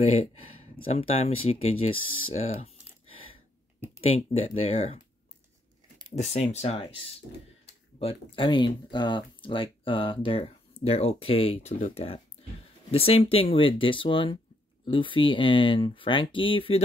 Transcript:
It. Sometimes you can just think that they're the same size, but I mean, they're okay to look at. The same thing with this one, Luffy and Franky. If you